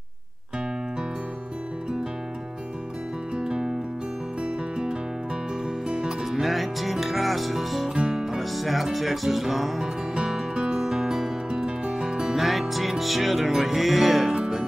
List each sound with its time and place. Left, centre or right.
3.3 s music: centre
6.2 s music: centre
7.9 s music: centre
8.2 s music: centre
10.3 s music: centre